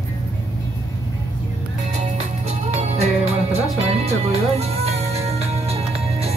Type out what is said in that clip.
Buenas tardes, soy ¿te puedo ayudar?